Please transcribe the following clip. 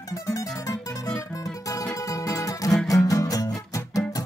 (no speech)